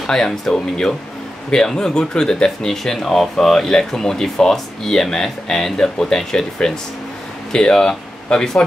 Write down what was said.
Hi, I'm Mr. Mingyo. Okay, I'm going to go through the definition of electromotive force, EMF, and the potential difference. Okay, but before